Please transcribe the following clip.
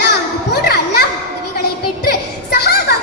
இது போன்ற அல்லாஹ் உதவிகளை பெற்று சஹாபா.